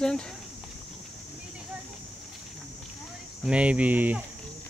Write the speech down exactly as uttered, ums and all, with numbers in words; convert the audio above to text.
Maybe.